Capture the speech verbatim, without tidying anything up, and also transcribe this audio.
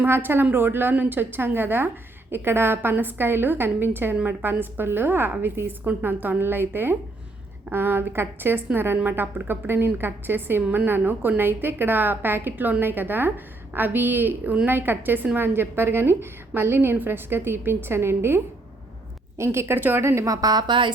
సింహాచలం రోడ్లో నుంచి వచ్చాం కదా, ఇక్కడ పనసకాయలు కనిపించాయి అనమాట. పనసపళ్ళు అవి తీసుకుంటున్నాను. తొనలు అయితే అవి కట్ చేస్తున్నారనమాట. అప్పటికప్పుడే నేను కట్ చేసి ఇమ్మన్నాను. కొన్ని అయితే ఇక్కడ ప్యాకెట్లు ఉన్నాయి కదా, అవి ఉన్నాయి కట్ చేసినవి అని చెప్పారు, కానీ మళ్ళీ నేను ఫ్రెష్గా తీపించానండి. ఇంక ఇక్కడ చూడండి మా పాప.